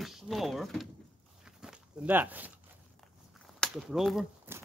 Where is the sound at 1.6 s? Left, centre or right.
Centre.